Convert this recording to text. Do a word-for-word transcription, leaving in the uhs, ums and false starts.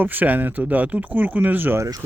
Взагалі не то, да. Тут курку не зжариш.